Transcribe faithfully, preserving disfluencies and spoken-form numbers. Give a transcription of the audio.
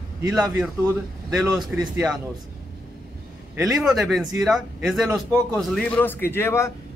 Y la virtud de los cristianos. El libro de Ben Sira es de los pocos libros que lleva